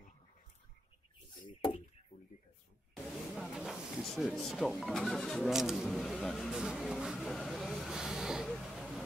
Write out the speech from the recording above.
You could see it stopped and looked around in the back.